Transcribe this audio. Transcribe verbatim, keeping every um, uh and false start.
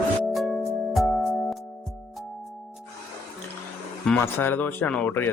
മസാല ദോശയാണ് ഓർഡർ ചെയ്തത്.